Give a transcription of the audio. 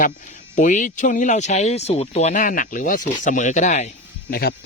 ครับปุ๋ยช่วงนี้เราใช้สูตรตัวหน้าหนักหรือว่าสูตรเสมอก็ได้นะครับ